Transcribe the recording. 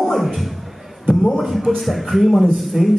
The moment he puts that cream on his face,